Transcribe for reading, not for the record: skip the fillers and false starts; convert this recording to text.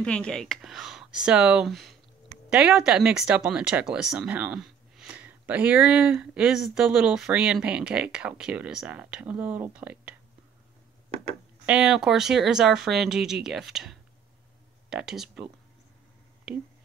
Pancake. So they got that mixed up on the checklist somehow. But here is the little Fran pancake. How cute is that? With a little plate. And of course, here is our friend Gigi gift. That is blue.